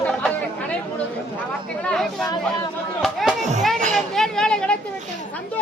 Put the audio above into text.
கடை மூடுது. நான் வரட்டுங்களா? வேலை தேடி வந்தேன், வேலை கிடைத்து விட்டது. சந்தோஷம்.